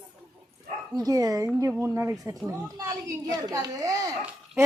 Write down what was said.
இங்கே 3 நாளைக்கு செட்டில். நாளைக்கு இங்கே இருக்காது.